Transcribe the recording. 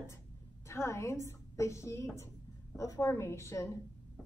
Times the heat of formation.